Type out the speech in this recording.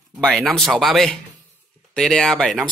7563B, TDA.